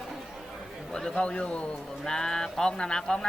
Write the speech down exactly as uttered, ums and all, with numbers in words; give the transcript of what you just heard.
ว่าเขาอยู่หน้ากองนะหน้ากองนะ.